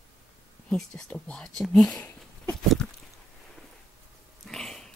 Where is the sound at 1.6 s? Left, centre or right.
Centre.